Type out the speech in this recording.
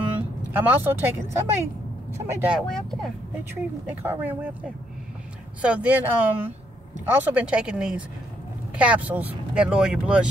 I'm also taking, somebody died way up there. Their car ran way up there. So then, I also been taking these capsules that lower your blood